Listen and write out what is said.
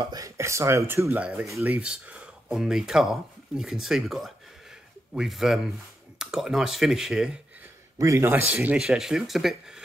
SiO2 layer that it leaves on the car. And you can see we've got a nice finish here. Really nice finish, actually. It looks a bit